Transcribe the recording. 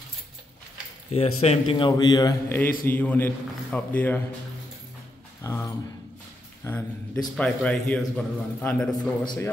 Yeah, same thing over here, AC unit up there. And this pipe right here is going to run under the floor. So you